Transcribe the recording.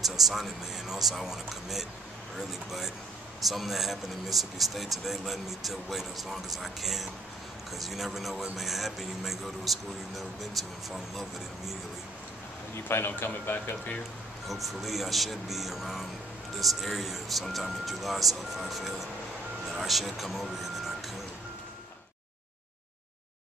Till signing day, and also I want to commit early, but something that happened in Mississippi State today led me to wait as long as I can, because you never know what may happen. You may go to a school you've never been to and fall in love with it immediately. You plan on coming back up here? Hopefully, I should be around this area sometime in July, so if I feel that I should come over here, then I could.